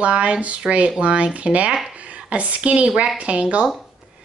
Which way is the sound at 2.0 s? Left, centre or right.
Right.